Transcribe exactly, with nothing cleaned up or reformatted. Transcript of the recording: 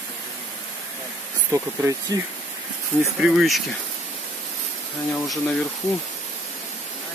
Столько пройти не с привычки. Аня уже наверху.